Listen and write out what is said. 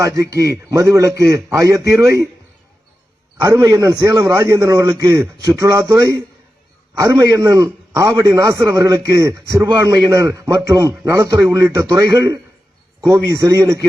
பாலாஜிக்கு மதுவிலக்கு ஆயத்தீர்வை, அருமை அண்ணன் சேலம் ராஜேந்திரன் அவர்களுக்கு சுற்றுலாத்துறை, அருமை அண்ணன் ஆவடி நாசர் அவர்களுக்கு சிறுபான்மையினர் மற்றும் நலத்துறை உள்ளிட்ட துறைகள், கோவி செழியனுக்கு.